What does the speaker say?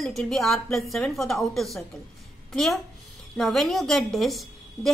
It will be r plus 7 for the outer circle. Clear? Now when you get this, they